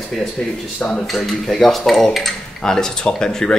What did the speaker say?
XBSP, which is standard for a UK gas bottle, and it's a top entry